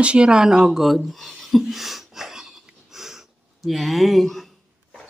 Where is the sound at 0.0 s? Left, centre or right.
Right; by 1.6 s centre.